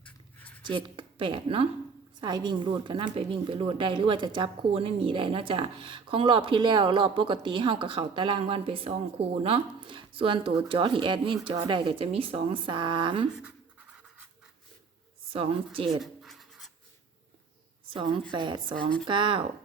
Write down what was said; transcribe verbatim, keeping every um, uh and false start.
เจ็ดแปดเนาะสายวิ่งรูดก็นำไปวิ่งไปรูดได้หรือว่าจะจับคู่นั่นมีได้เนาะจ้ะของรอบที่แล้วรอบปกติเฮากับเขาตารางวันไปสองคู่เนาะส่วนตัวจอที่แอดมินจอได้ก็จะมีสองสาม สองเจ็ด สองแปดสองเก้า